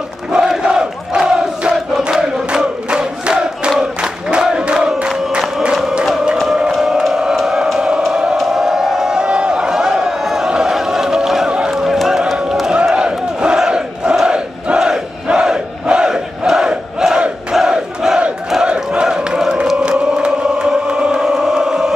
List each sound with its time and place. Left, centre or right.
0.3 s crowd: centre
2.0 s a sound: centre
4.0 s crowd: centre
6.3 s music: centre
6.7 s a sound: centre
8.0 s music: centre
8.4 s a sound: centre
11.7 s run: centre
12.4 s battle cry: centre
13.6 s crowd: centre
18.6 s crowd: right
19.0 s a sound: centre
19.8 s music: centre